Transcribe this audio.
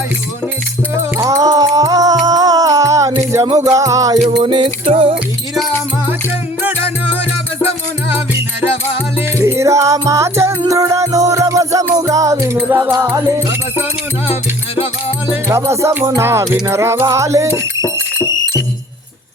ఆయునిత్తు. ఆ నిజముగా ఆయువునిత్తు. శ్రీరామచంద్రుడను రభసమున వినరవాలి. శ్రీరామచంద్రుడను రభసముగా వినురవాలి. రభసమున వినరవాలి. రభసమున వినరవాలి.